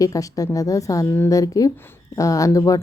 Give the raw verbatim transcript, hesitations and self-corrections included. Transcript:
కష్టం కదా. సో అందరికీ అందుబాటులో.